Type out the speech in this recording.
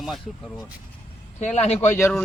શું કરવું? ઠેલાની કોઈ જરૂર.